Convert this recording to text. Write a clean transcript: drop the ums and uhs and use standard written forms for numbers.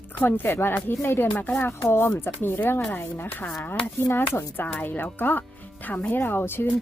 คนเกิดวันอาทิตย์ในเดือนมกราคมจะมีเรื่องอะไรนะคะ ที่น่าสนใจแล้วก็ทำให้เราชื่น